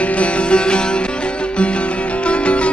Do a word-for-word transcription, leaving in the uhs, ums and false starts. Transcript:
(no speech)